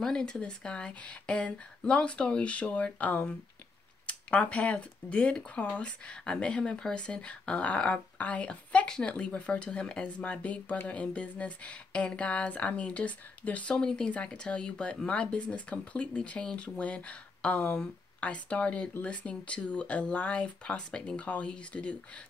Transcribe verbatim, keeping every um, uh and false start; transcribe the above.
Run into this guy, and long story short, um, our paths did cross. I met him in person. Uh, I, I, I affectionately refer to him as my big brother in business. And guys, I mean, just there's so many things I could tell you, but my business completely changed when um, I started listening to a live prospecting call he used to do.